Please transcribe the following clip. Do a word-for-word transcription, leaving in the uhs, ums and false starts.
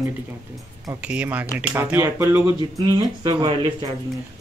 Magnetic आते हैं। Okay, ये मैग्नेटिक आते हैं। एप्पल लोगो जितनी है सब वायरलेस चार्जिंग है।